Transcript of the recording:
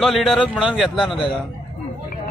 लिडरूच म्हणून घेतला न्हू तेका.